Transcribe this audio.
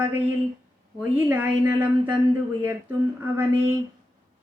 வகையில் ஒயிலாய் நலம் தந்து உயர்த்தும் அவனே.